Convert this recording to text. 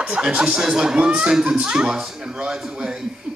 And she says like one sentence to us and rides away.